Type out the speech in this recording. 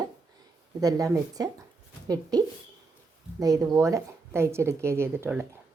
ഇതെല്ലാം വെച്ച് കെട്ടി ഇതുപോലെ തയ്ച്ചെടുക്കുകയാണ് ചെയ്തിട്ടുള്ളത്.